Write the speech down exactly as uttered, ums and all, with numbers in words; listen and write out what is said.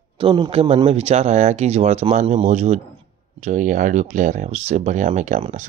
तो उनके मन में विचार आया कि जो वर्तमान में मौजूद जो ये ऑडियो प्लेयर है उससे बढ़िया मैं क्या बना सकता।